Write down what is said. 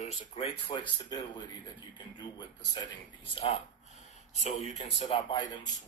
There's a great flexibility that you can do with the setting these up. So you can set up items.